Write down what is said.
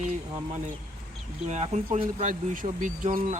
মানে এখন পর্যন্ত প্রায় 220 জন।